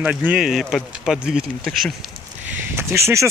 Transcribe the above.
На дне и под двигателем. Так что ничего.